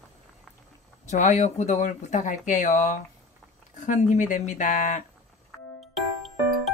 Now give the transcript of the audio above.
좋아요, 구독을 부탁할게요. 큰 힘이 됩니다.